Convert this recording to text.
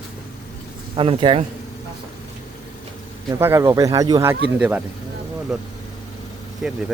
เอาน้ำแข็ง เดี๋ยวพากันออกไปหาอยู่หากินเดี๋ยวบัดนี้โอ้รถ เครียดดิไป